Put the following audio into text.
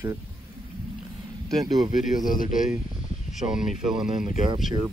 Didn't do a video the other day showing me filling in the gaps here.